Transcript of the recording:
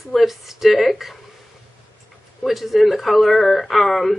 Lipstick, which is in the color